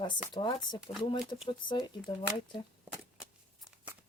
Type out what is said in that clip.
Ситуація, подумайте про це і давайте.